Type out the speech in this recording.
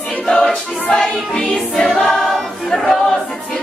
Цветочки свои присылал, розы.